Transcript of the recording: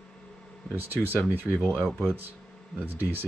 There's two 73 volt outputs. That's DC.